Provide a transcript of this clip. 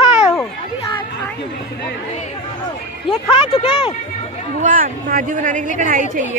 आए हो? ये खा चुके? बुआ भाजी बनाने के लिए कढ़ाई चाहिए।